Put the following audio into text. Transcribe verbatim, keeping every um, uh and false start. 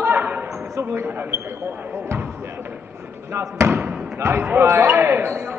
It's still really competitive. Yeah. Not as competitive. Nice, Brian.